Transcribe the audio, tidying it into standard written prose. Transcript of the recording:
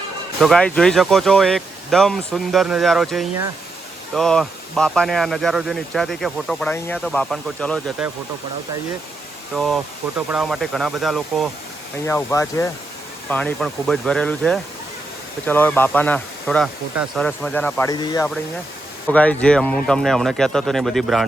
તો ગાઈસ, જોઈ શકો છો, એકદમ સુંદર નજારો છે અહીંયા. તો બાપાને આ નજારો જોઈને ઈચ્છા હતી કે ફોટો પડાવી અહીંયા, તો બાપાને કહું ચલો જતા ફોટો પડાવતા આવીએ. તો ફોટો પડાવવા માટે ઘણા બધા લોકો અહીંયા ઊભા છે. પાણી પણ ખૂબ જ ભરેલું છે. તો ચલો, હવે બાપાના થોડા ફોટા સરસ મજાના પાડી દઈએ આપણે અહીંયા. તો ગાઈસ, જે હું તમને હમણાં કહેતો હતો ને, એ બધી બ્રાન્ડ.